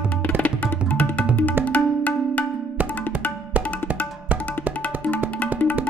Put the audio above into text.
(no speech)